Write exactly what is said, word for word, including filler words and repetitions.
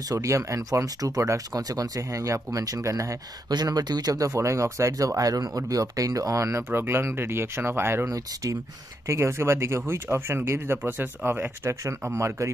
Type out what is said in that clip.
Sodium and forms two products, कौन से कौन से हैं ये आपको मेंशन करना है। Question number three, which of the following oxides of iron would be obtained on prolonged reaction of iron with steam, ठीक है। उसके बाद देखिए which option gives the process of extraction of mercury।